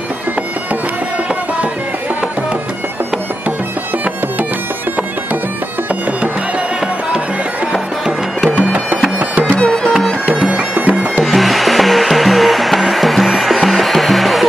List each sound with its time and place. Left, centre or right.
10.3 s bagpipes: right
11.2 s hair dryer: centre